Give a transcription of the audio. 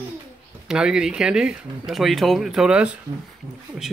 Now you can eat candy? That's what you told us?